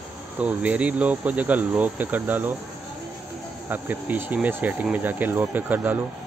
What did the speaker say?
तो very low को जगह लो पे कर डालो, आपके पीसी में सेटिंग में जाके लो पे कर डालो।